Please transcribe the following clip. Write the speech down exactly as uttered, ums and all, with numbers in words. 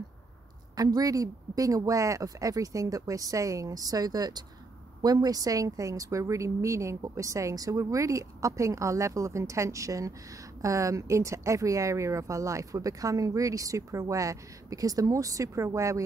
And really being aware of everything that we're saying, so that when we're saying things, we're really meaning what we're saying. So we're really upping our level of intention um, into every area of our life. We're becoming really super aware, because the more super aware we